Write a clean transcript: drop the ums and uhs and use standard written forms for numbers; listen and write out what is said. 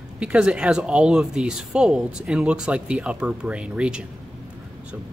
Because it has all of these folds and looks like the upper brain region. So